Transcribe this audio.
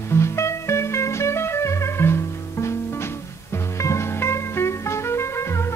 (no speech)